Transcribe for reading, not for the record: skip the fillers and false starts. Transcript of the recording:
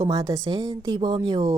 ထိုမှတဆင့် သီပေါမြို့။